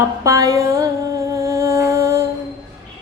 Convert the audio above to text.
पाय.